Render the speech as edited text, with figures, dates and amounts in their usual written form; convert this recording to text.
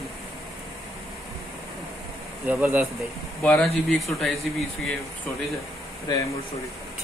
ज़बरदस्त भाई। 12 GB 128 GB इसकी स्टोरेज है, रैम और स्टोरेज।